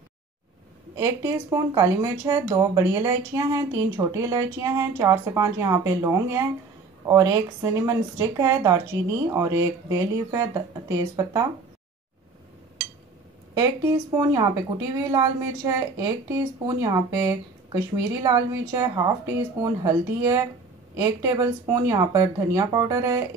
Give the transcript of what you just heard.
1 teaspoon काली मिर्च है, 2 बड़ी इलायचियाँ हैं, 3 छोटी इलायचियाँ हैं, 4 से 5 यहाँ पे लौंग हैं और एक सिनेमन स्टिक है दालचीनी और एक बे लीफ है तेज़ पत्ता। 1 टीस्पून यहाँ पे कुटी हुई लाल मिर्च है, 1 टीस्पून यहाँ पे कश्मीरी लाल मिर्च है, हाफ टी स्पून हल्दी है, 1 टेबल स्पून यहाँ पर धनिया पाउडर है।